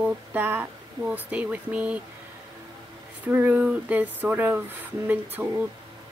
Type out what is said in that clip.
That will stay with me through this sort of mental